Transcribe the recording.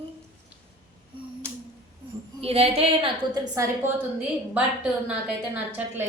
ఇదైతే నా కూతురికి సరిపోతుంది, బట్ నాకైతే నచ్చట్లేదు.